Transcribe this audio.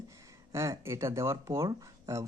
হ্যাঁ, এটা দেওয়ার পর।